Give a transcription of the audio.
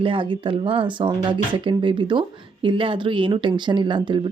ಇಲ್ಲೇ ಆಗಿತ್ತಲ್ವಾ, ಸೊ ಹಂಗಾಗಿ ಸೆಕೆಂಡ್ ಬೇಬಿದು ಇಲ್ಲೇ ಆದರೂ ಏನೂ ಟೆನ್ಷನ್ ಇಲ್ಲ ಅಂತೇಳ್ಬಿಟ್ಟು.